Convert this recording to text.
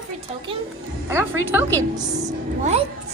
Free token? I got free tokens. What?